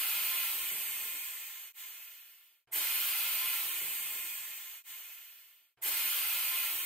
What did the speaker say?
(no speech)